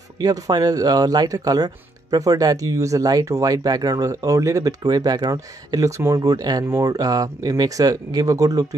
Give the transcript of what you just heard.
You have to find a lighter color. Prefer that you use a light white background or a little bit gray background. It looks more good and more it makes a give a good look to